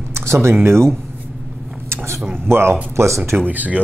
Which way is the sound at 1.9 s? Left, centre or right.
Right.